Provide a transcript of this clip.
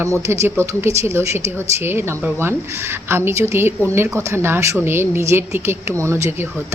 তার মধ্যে যে প্রথমটি ছিল সেটি হচ্ছে নাম্বার 1, আমি যদি অন্যের কথা না শুনে নিজের দিকে একটু মনোযোগী হতাম।